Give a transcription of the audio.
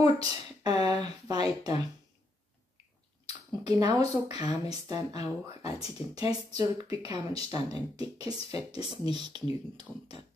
Gut, weiter. Und genauso kam es dann auch, als sie den Test zurückbekamen, stand ein dickes, fettes Nicht genügend drunter.